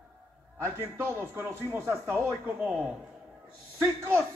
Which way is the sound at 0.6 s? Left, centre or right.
Right.